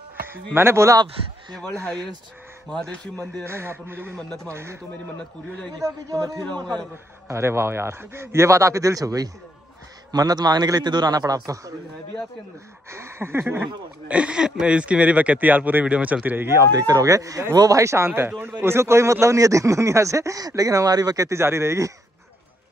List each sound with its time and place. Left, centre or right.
0.6 s speech: right
2.7 s speech: centre
3.4 s speech: right
5.8 s speech: right
7.2 s a man's voice: right
12.9 s speech: right
14.0 s speech: centre
16.4 s speech: right
16.7 s speech: right
21.4 s speech: right